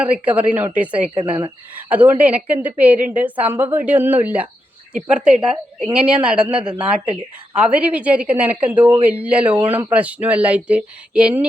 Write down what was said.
Recovery notice അയക്കുന്നതെന്ന്. അതുകൊണ്ട് എനിക്കെന്ത് പേരുണ്ട്? സംഭവം ഇവിടെ ഒന്നുമില്ല. ഇപ്പുറത്തെ ഇട ഇങ്ങനെയാണ് നടന്നത് നാട്ടിൽ. അവർ വിചാരിക്കുന്ന എനിക്കെന്തോ വലിയ ലോണും പ്രശ്നവും എല്ലാമായിട്ട് എന്നെ.